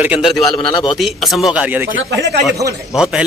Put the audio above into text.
के अंदर दीवार बनाना बहुत ही असंभव कार्य है। देखिए पहले का ये भवन है, बहुत पहले।